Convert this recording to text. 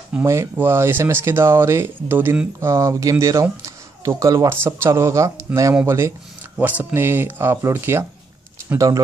मैं SMS के द्वारा 2 दिन गेम दे रहा हूँ, तो कल व्हाट्सअप चालू होगा। नया मोबाइल है, व्हाट्सअप ने अपलोड किया, डाउनलोड।